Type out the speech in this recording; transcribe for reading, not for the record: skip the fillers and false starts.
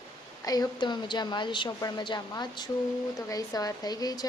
I hope તમે મજામાં જ છો, પણ મજામાં જ છું. તો ગઈ સવાર થઈ ગઈ છે.